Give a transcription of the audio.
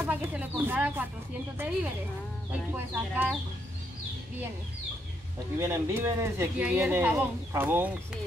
Para que se le comprara 400 de víveres. Y pues acá viene. Aquí vienen víveres y aquí viene el jabón. Jabón. Sí.